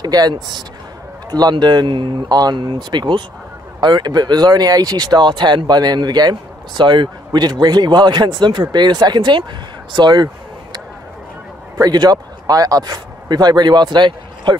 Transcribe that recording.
Against London Unspeakables, but it was only 80 star 10 by the end of the game, so we did really well against them for being a second team. So pretty good job. We played really well today.